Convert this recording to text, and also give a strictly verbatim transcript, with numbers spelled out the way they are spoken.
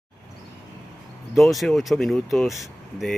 doce, ocho minutos de